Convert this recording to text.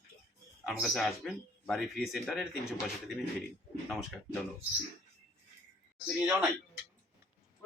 আমার কাছে আসবেন, বাড়ি ফ্রি সেন্টারের 365 দিনই ফ্রি। নমস্কার, ধন্যবাদ। নিয়ে যাও নাই।